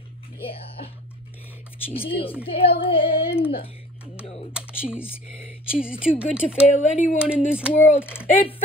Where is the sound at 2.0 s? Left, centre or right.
Left.